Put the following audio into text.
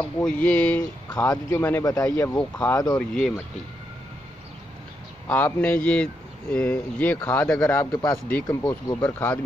आपको ये खाद जो मैंने बताई है वो खाद और ये मिट्टी, आपने ये खाद अगर आपके पास डीकम्पोज गोबर खाद।